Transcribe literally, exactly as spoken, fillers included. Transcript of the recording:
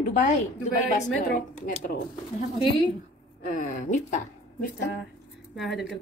Dubai. Dubai Bus Metro. Metro. I have also He Ah, Mifta. مفتاح مع هذا.